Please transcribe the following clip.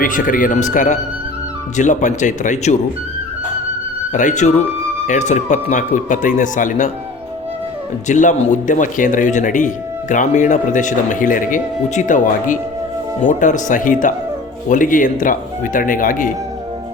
ವೀಕ್ಷಕರಿಗೆ ನಮಸ್ಕಾರ. ಜಿಲ್ಲಾ ಪಂಚಾಯತ್ ರಾಯಚೂರು, ರಾಯಚೂರು 2024-25ನೇ ಸಾಲಿನ ಜಿಲ್ಲಾ ಉದ್ಯಮ ಕೇಂದ್ರ ಯೋಜನೆಯಡಿ ಗ್ರಾಮೀಣ ಪ್ರದೇಶದ ಮಹಿಳೆಯರಿಗೆ ಉಚಿತವಾಗಿ ಮೋಟಾರ್ ಸಹಿತ ಹೊಲಿಗೆ ಯಂತ್ರ ವಿತರಣೆಗಾಗಿ.